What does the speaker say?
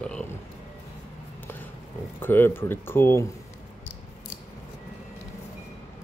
Okay, pretty cool.